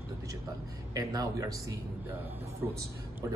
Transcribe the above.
To digital. And now we are seeing the fruits. For the